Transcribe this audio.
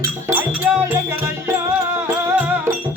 ஐயா எங்கள் ஐயா.